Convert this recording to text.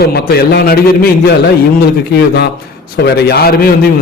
மற்ற எல்லா நடிகருமே இந்தியாவில் இவங்களுக்கு கீழே தான். ஸோ வேற யாருமே வந்து இவங்க